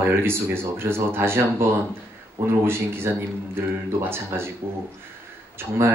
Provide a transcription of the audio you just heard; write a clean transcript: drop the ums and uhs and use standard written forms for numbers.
열기 속에서. 그래서 다시 한번 오늘 오신 기자님들도 마찬가지고 정말.